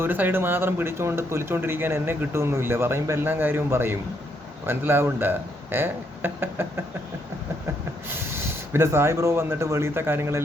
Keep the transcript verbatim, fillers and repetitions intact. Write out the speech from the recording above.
ഒരു സൈഡ് മാത്രം പിടിച്ചുകൊണ്ട് തൊലിച്ചുകൊണ്ടിരിക്കാൻ എന്നെ കിട്ടുമൊന്നുമില്ല. പറയുമ്പോൾ എല്ലാ കാര്യവും പറയും, മനസ്സിലാവുണ്ട? ഏ പിന്നെ സായി ബ്രോ വന്നിട്ട് വെളിയത്തെ കാര്യങ്ങളെല്ലാം.